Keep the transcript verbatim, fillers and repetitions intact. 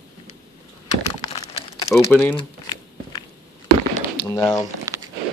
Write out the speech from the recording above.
Opening. Now,